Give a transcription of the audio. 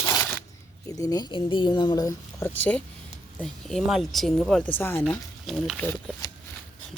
ഇതിന് എന്ത് ചെയ്യും നമ്മൾ? കുറച്ച് ഈ മൾച്ചിങ് പോലത്തെ സാധനം ഇങ്ങനെ ഇട്ട് കൊടുക്കുക.